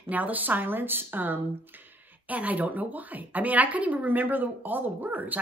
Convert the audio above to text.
Now the Silence, and I don't know why. I mean, I couldn't even remember all the words.